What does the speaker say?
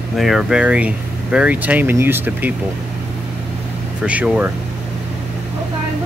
They are very, very tame and used to people, for sure.